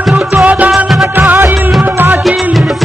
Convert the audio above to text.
గోదానన coil వాకిలి.